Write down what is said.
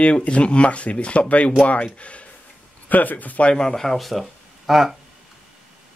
Isn't massive, it's not very wide. Perfect for flying around a house though.